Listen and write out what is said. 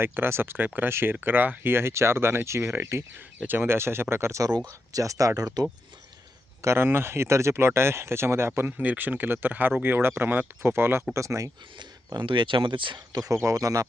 Like करा, subscribe करा, share करा. ही आहे चार दाण्याची व्हेरायटी. याच्यामध्ये अशा अशा प्रकारचा रोग जास्त आढळतो, कारण इतर जे प्लॉट आहे त्याच्यामध्ये आपण निरीक्षण केलं तर हा रोग एवढ्या प्रमाणात फोफावला कुठंच नाही, परंतु याच्यामध्येच तो फोफावताना.